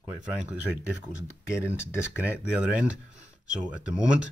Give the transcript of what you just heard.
Quite frankly, it's very difficult to get in to disconnect the other end. So at the moment,